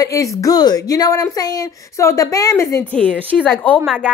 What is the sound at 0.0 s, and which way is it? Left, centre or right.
Speech, left.